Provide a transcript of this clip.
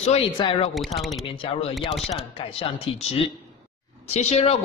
所以在肉骨汤里面加入了药膳，改善体质。其实肉骨。